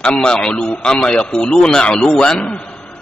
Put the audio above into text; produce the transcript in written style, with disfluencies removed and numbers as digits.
Amma yaquluna 'uluwan.